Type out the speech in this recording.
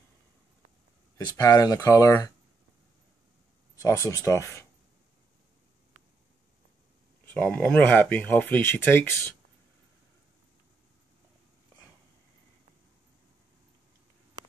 His pattern, the color. It's awesome stuff. So I'm real happy. Hopefully she takes.